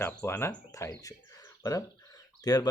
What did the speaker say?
આપવાના થાય છે, બરાબર. ત્યારબાદ.